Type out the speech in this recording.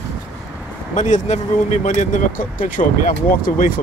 Money has never ruled me. Money has never controlled me. I've walked away from